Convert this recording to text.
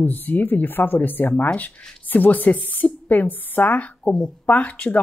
Inclusive, lhe favorecer mais se você se pensar como parte da